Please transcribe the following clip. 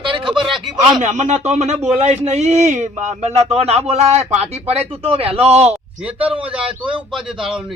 તારી ખબર રાખવી પડે. આ મહેમાન તો મને બોલાઈશ નહીં, મહેમાન તો ના બોલાય, પાટી પડે તું તો વહેલો. ખેતરમાં જાય તોય ઉપાધિ તારો.